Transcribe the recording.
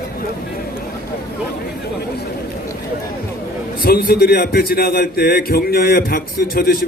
선수들이 앞에 지나갈 때 격려의 박수 쳐주시면.